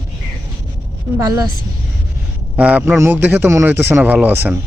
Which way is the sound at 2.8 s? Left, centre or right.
Right.